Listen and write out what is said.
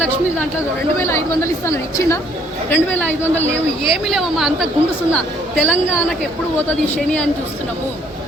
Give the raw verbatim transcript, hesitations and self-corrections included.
లక్ష్మి దాంట్లో రెండు వేల ఐదు వందలు ఇస్తాను, ఇచ్చిండా? రెండు వేల ఐదు వందలు లేవు, ఏమీ లేవమ్మా, అంత గుండు సున్నా. తెలంగాణకు ఎప్పుడు పోతుంది శని అని చూస్తున్నాము.